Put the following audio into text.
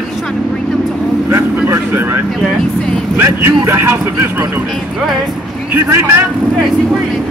He's trying to bring him to all That's what the verse say, right? Yeah. Let you, the house of Israel, know this. Go ahead. Keep reading now. Yeah, keep reading.